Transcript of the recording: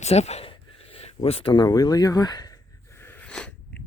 Цеп. Восстановили його.